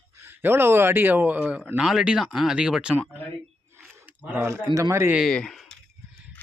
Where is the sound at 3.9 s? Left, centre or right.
Right.